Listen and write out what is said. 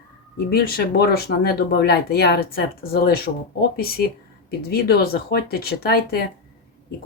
І більше борошна не додавайте. Я рецепт залишу в описі під відео. Заходьте, читайте. І